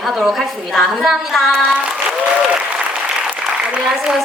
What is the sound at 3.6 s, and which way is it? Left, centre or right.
Speech, centre.